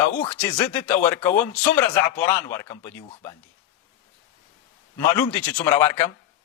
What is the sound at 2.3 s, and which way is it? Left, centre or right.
Speech, centre.